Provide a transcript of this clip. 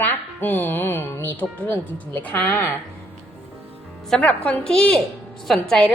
รัก มีทุกเรื่องจริงๆเลยค่ะ สำหรับคนที่สนใจ